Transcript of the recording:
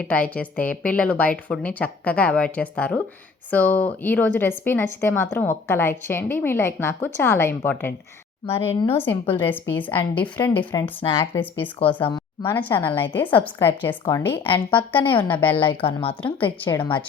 Try చేస్తే పిల్లలు బయట ఫుడ్ని చక్కగా అవాయిడ్ చేస్తారు. సో ఈరోజు రెసిపీ నచ్చితే మాత్రం ఒక్క లైక్ చేయండి. మీ లైక్ నాకు చాలా ఇంపార్టెంట్. మరెన్నో simple recipes and different different snack recipes కోసం మన ఛానల్ అయితే సబ్స్క్రైబ్ చేసుకోండి. అండ్ పక్కనే ఉన్న బెల్ ఐకాన్ మాత్రం క్లిక్ చేయడం మర్చిపోకండి.